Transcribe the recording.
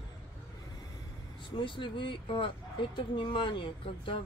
В смысле вы, это внимание, когда